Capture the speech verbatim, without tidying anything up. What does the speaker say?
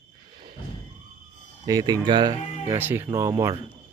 Ini tinggal ngasih nomor.